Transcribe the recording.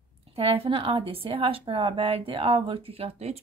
Tərəfinə A desək, H bərabərdir A vur kök altda 3.